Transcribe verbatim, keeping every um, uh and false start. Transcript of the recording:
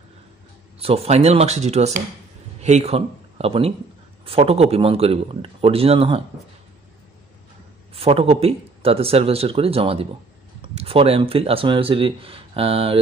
চ' final marksheet যিটো আছে, সেইখন আপুনি ফটোকপি, মন কৰিব, অৰিজিনেল নহয়, ফটোকপি তাতে চেল্ফ এটেষ্টেড কৰি জমা দিব। For M Phil, Assam University.